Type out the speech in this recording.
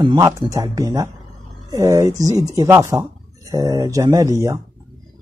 أنماط نتاع البناء، تزيد إضافة جمالية.